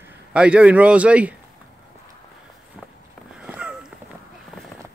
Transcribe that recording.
How you doing, Rosie?